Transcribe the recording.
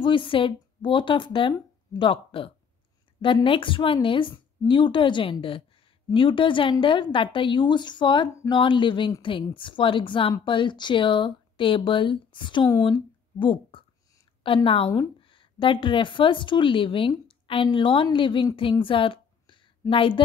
We said both of them doctor. The next one is neuter gender. Neuter gender that are used for non-living things. For example, chair, table, stone, book. A noun that refers to living and non-living things are neither.